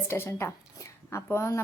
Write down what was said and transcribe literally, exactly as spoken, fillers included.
Station കേട്ടോ. അപ്പോൾ.